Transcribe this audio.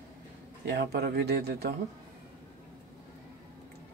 यहाँ पर अभी दे देता हूँ।